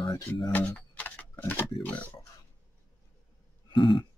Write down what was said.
To know and to be aware of.